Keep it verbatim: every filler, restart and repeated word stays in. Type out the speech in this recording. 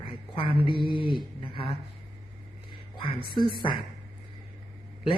ความดีนะคะ ความซื่อสัตย์ และ